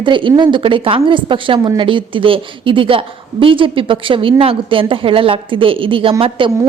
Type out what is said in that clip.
ಇನ್ನೊಂದು ಕಡೆ ಕಾಂಗ್ರೆಸ್ ಪಕ್ಷ ಮುನ್ನಡೆಯುತ್ತಿದೆ. ಇದೀಗ ಬಿಜೆಪಿ ಪಕ್ಷ ವಿನ್ ಆಗುತ್ತೆ ಅಂತ ಹೇಳಲಾಗ್ತಿದೆ. ಇದೀಗ ಮತ್ತೆ.